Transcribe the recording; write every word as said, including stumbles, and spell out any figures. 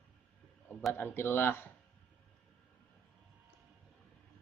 Obat anti lelah.